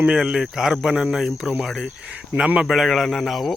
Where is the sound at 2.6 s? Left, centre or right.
Centre.